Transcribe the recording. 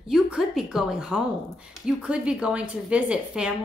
You could be going home. You could be going to visit family.